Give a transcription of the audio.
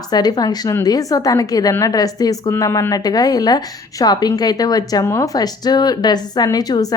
Sorry function ఉంది. So తనకి ఏదన్నా డ్రెస్ తీసుకుందాం అన్నట్టుగా ఇలా షాపింగ్కి అయితే వచ్చాము. ఫస్ట్ డ్రెస్సెస్ అన్నీ చూసాము.